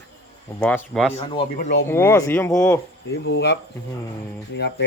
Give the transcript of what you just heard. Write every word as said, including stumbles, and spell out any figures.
บอสบอส มีพันวัวมีพัดลม โอ้สีชมพู สีชมพูครับ อื้อหือ นี่ครับ